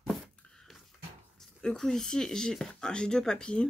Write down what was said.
Du coup, ici, j'ai deux papiers.